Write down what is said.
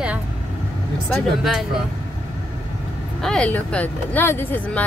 Yeah. Bado It's still a bit mbali. far. I look at now, this is my.